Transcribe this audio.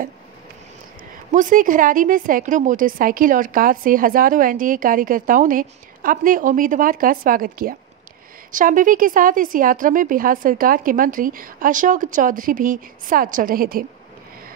मुसरी घरारी में सैकड़ों मोटरसाइकिल और कार से हजारों एनडीए कार्यकर्ताओं ने अपने उम्मीदवार का स्वागत किया। शांभवी के साथ इस यात्रा में बिहार सरकार के मंत्री अशोक चौधरी भी साथ चल रहे थे।